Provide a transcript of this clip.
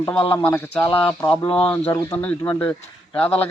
వల్ల మనకి చాలా ప్రాబ్లం జరుగుతుంది. ఇటువంటి పేదలకు.